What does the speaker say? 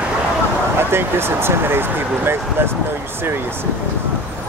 I think this intimidates people, lets them know you're serious.